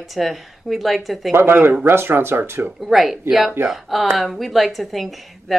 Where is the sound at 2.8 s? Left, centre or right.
Centre.